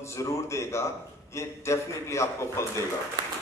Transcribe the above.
जरूर देगा, ये डेफिनेटली आपको फल देगा।